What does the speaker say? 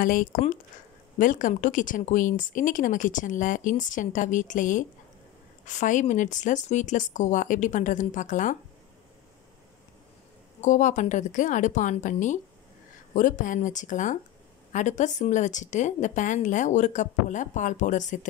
அலைக்கும். Welcome to kitchen queens. இன்றைக்கி நம்ம கிச்சனில் இன்ஸ்டண்ட்டாக வீட்டிலையே 5 மினிட்ஸில் ஸ்வீட்லெஸ் கோவா எப்படி பண்ணுறதுன்னு பார்க்கலாம். கோவா பண்ணுறதுக்கு அடுப்பை ஆன் பண்ணி ஒரு பேன் வச்சுக்கலாம். அடுப்பை சிம்மில் வச்சுட்டு இந்த பேனில் ஒரு கப் போல் பால் பவுடர் சேர்த்து.